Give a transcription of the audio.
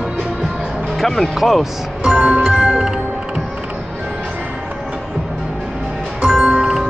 Coming close.